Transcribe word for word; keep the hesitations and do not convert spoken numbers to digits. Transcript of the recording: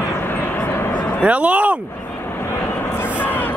How long?